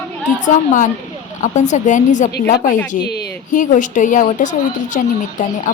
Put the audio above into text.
तिचा मान आपण सगळ्यांनी जपला पाहिजे. ही गोष्ट या वटसावित्रीच्या निमित्ताने.